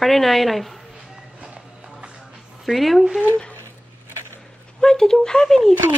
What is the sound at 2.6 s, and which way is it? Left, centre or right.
Speech, centre.